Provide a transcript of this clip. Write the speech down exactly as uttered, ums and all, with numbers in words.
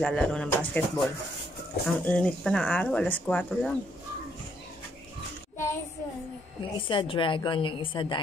Lalaro ng basketball. Ang init pa ng araw, alas kwatro lang. Yung isa dragon, yung isa.